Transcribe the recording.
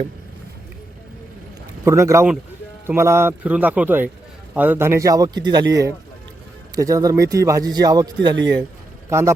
पूर्ण ग्राउंड तुम्हाला फिरून दाखवतो आहे. आज धान्याची आवक किती झाली आहे, त्याच्यानंतर मेथी भाजीची आवक किती झाली आहे, कांदा.